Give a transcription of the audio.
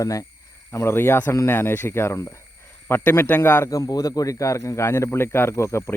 തന്നെ നമ്മൾ റിയാസണ്ണനെ അന്വേഷിക്കാറുണ്ട്. പട്ടിമിറ്റംകാർക്കും പൂതക്കുഴിക്കാർക്കും കാഞ്ഞിരപ്പള്ളിക്കാർക്കും ഒക്കെ.